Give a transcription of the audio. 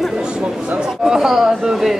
Oh, attendez.